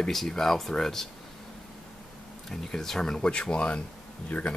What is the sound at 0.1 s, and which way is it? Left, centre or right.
Speech, centre.